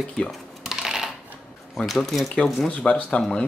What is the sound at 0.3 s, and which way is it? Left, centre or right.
Typing, centre.